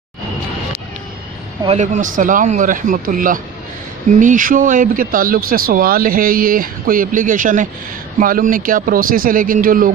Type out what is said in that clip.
वालेकुम अस्सलाम व रहमतुल्लाह। मीशो ऐप के ताल्लुक से सवाल है, ये कोई एप्लीकेशन है, मालूम नहीं क्या प्रोसेस है, लेकिन जो लोग।